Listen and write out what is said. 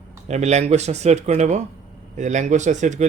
আমি ল্যাঙ্গুয়েজটা সিলেক্ট করে নেব। এই যে ল্যাঙ্গুয়েজটা সিলেক্ট করে।